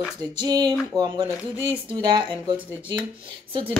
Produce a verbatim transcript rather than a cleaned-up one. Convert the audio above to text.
To the gym, or I'm gonna do this, do that, and go to the gym. So today.